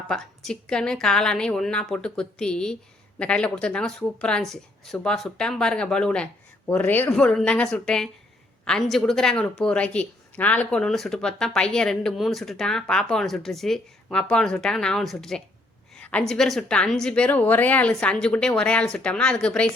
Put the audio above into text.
பாப்பா சிக்கனு காளானையும் ஒன்றா போட்டு கொத்தி இந்த கடையில் கொடுத்துருந்தாங்க. சூப்பராக இருந்துச்சு. சுபா சுட்டேன் பாருங்கள் பலூனை. ஒரே ஒரு பலூன் தாங்க சுட்டேன். 5 கொடுக்குறாங்க 30 ரூபாய்க்கு. ஆளுக்கு ஒன்று ஒன்று சுட்டு பார்த்தா பையன் 2 3 சுட்டுட்டான், பாப்பா ஒன்று சுட்டுருச்சு, அவங்க அப்பா ஒன்று சுட்டாங்க, நான் ஒன்று சுட்டுட்டேன். 5 பேரும் சுட்டோம். 5 பேரும் ஒரே ஆள், 5 குண்டையும் ஒரே ஆள் சுட்டோம்னா அதுக்கு ப்ரைஸ்.